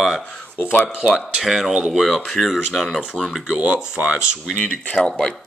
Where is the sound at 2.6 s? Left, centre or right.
Centre.